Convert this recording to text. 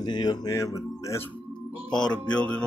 Here, man, but that's part of building.